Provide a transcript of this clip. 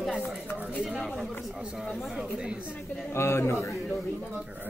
I'll start off battle phase. No.